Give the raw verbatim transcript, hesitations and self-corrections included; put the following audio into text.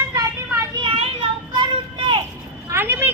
साठी माझी आई लवकर उठते आणि मी.